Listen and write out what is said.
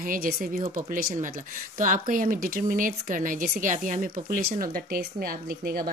है, जैसे भी हो पॉपुलेशन मतलब। तो आपका यहाँ में डिटर्मिनेट्स करना है, जैसे कि आप यहाँ में population of the test में आप लिखने का बाद।